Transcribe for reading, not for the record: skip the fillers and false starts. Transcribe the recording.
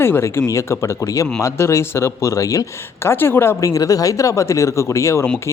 வரைக்கும் இயக்கப்படக்கூடிய மதுரை சிறப்பு ரயில். காச்சிகுடா அப்படிங்கிறது ஹைதராபாத்தில் இருக்கக்கூடிய ஒரு முக்கிய